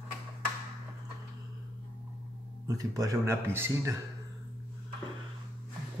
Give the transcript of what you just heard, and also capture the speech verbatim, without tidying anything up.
Aquí puede hacer una piscina. Un